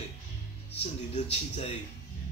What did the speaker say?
圣灵的气在。